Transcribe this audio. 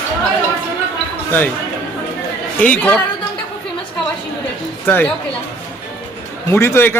ভালো লাগছে। তাই এই আলুরদমটা খুব ফেমাস খাবার সিঙ্গুরের। তাই? এটাও খেলাম। মুড়ি তো এখানে।